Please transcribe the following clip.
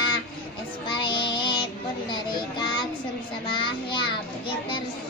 యస్మరేత్ పుండరీకాక్షం సబాహ్యాభ్యంతర.